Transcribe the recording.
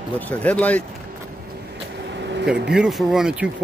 Left side headlight. Got a beautiful running 2.